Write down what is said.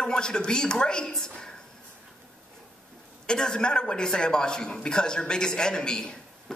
Want you to be great. It doesn't matter what they say about you, because your biggest enemy